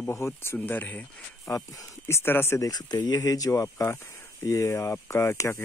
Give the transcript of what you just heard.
बहुत सुंदर है। आप इस तरह से देख सकते हैं। ये है जो आपका, ये आपका क्या।